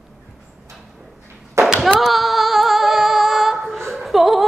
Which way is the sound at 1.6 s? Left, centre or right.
Right.